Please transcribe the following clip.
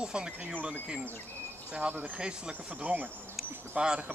Van de krioelende kinderen. Zij hadden de geestelijke verdrongen. De paarden.